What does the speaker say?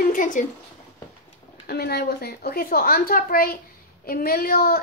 Attention. I mean, I wasn't. Okay, so I'm top right. Emilio.